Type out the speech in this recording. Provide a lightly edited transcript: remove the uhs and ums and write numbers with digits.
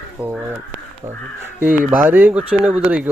ഓ, അങ്ങനെ. ഈ ഭാര്യയും കൊച്ചിനെ ഉപദ്രവിക്കുമോ?